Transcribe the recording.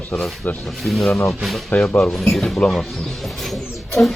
Arkadaşlar 1000 liranın altında kaya barbunu iri bulamazsınız.